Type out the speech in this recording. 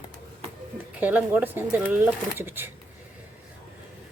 இந்த கிழங்கோட சேர்ந்து எல்லாம் பிடிச்சிக்கிச்சு.